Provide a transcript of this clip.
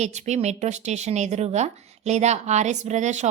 HP metro station ఎదురుగా లేదా RS brothers.